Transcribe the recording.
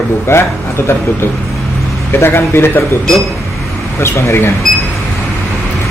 Terbuka atau tertutup. Kita akan pilih tertutup, terus pengeringan.